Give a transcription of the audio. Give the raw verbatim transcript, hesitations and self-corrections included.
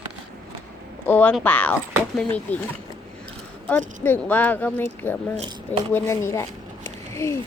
โอ้ว่างเปล่าโอ้ไม่มีจริง โอ้ถึงว่าก็ไม่เกลือมากยกเว้นอันนี้แหละ